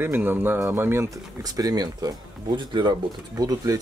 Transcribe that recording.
Временном на момент эксперимента. Будет ли работать, будут ли